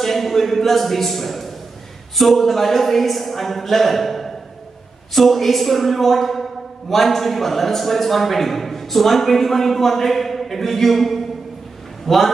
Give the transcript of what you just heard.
10 2ab plus b square. So the value of a is 11. So a square will be what? 121. 11 square is 121. So 121 into 100, it will give 1.